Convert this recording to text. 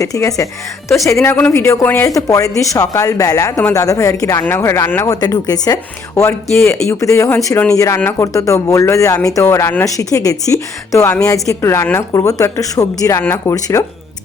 ঠিক আছে। তো সেদিন আর কোনো ভিডিও করে নিয়ে। তো পরের দিন সকালবেলা তোমার দাদাভাই আর কি রান্নাঘরে রান্না করতে ঢুকেছে। ও আর কি ইউপিতে যখন ছিল নিজে রান্না করতো, তো বললো যে আমি তো রান্না শিখে গেছি, তো আমি আজকে একটু রান্না করব। তো একটা সবজি রান্না করছিল।